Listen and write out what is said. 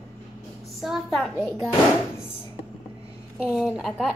So I found it, guys, and I got